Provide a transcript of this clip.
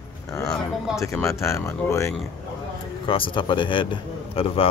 I'm taking my time and going across the top of the head of the valve.